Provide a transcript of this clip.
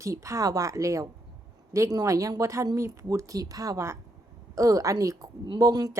ธิภาวะแล้ว เด็กน้อยยังบ่ทันมีวุฒิภาวะ อันนี้บ่งจ